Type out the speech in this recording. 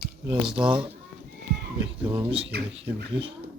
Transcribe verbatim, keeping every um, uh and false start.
Biraz daha beklememiz gerekebilir.